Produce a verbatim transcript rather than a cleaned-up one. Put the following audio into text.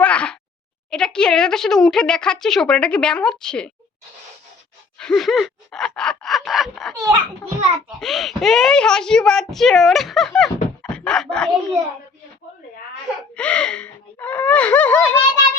বাহ, এটা কি? এটা তো শুধু উঠে দেখাচ্ছিস ওপরে, এটা কি ব্যায়াম হচ্ছে? এই হাসি পাচ্ছে ওর।